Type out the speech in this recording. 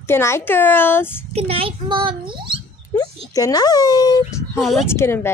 Good night, girls. Good night, Mommy. Good night. Oh, let's get in bed.